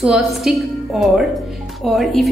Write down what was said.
Swab stick or if